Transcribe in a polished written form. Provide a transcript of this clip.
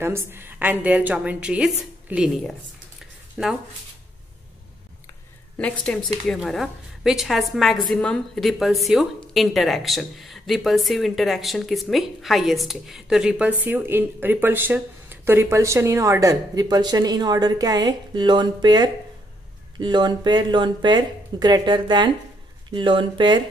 Atoms and their geometry is linear. Now next MCQ हमारा, which has maximum repulsive interaction. Repulsive interaction किसमें highest है? तो repulsion in order क्या है? Lone pair, lone pair, lone pair greater than lone pair.